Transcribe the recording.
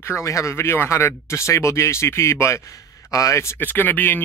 Currently have a video on how to disable DHCP, but it's going to be in